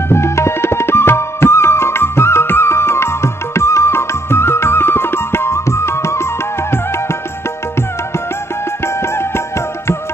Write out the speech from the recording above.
(no speech)